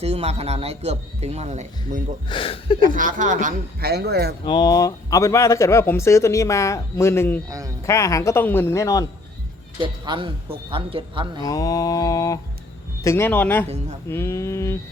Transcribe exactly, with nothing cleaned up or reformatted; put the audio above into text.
ซื้อมาขนาดไหนเกือบถึงมันแหละหมื่นกว่าราคาค่าอาหารแพงด้วยครับ อ๋อเอาเป็นว่าถ้าเกิดว่าผมซื้อตัวนี้มาหมื่นหนึ่ง อ่า ค่าอาหารก็ต้องหมื่นหนึ่งแน่นอน เจ็ดพันหกพันเจ็ดพัน อ๋อถึงแน่นอนนะ ถึงครับ อืม